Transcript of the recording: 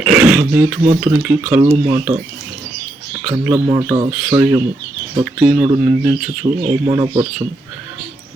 నీతిమంతునికి కండ్ల మాట అసహ్యము, భక్తిహీనుడు నిందించుచు అవమానపరచును.